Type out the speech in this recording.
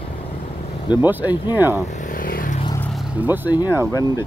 The mosque here, the mosque here when the